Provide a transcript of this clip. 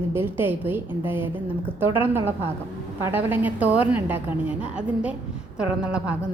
ഡിലീറ്റായിപ്പോയി. എന്തായാലും നമുക്ക് തുടർന്നുള്ള ഭാഗം, പടവലങ്ങ തോരൻ ഉണ്ടാക്കുകയാണ് ഞാൻ, അതിന്റെ തുടർന്നുള്ള ഭാഗം.